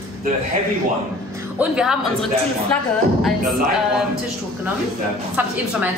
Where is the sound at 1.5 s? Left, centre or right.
Centre.